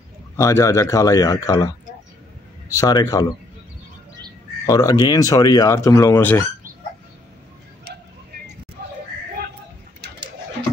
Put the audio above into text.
आजा आजा, खा ला यार, खा ला, सारे खा लो। और अगेन सॉरी यार तुम लोगों से।